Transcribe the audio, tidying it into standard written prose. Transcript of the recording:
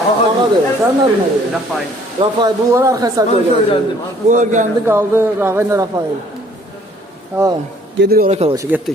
Ağadır. Sənin adın nədir? Rafael. Rafael, bunları arxa salto öyrəndim. Bu öyrəndi, qaldı Rağinlə Rafael. Ha, gedirik ora, короче, getdik.